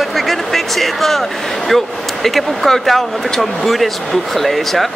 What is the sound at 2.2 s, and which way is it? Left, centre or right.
Speech, centre.